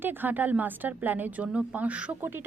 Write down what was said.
Ghatal master প্ল্যানের জন্য 500 কোটি।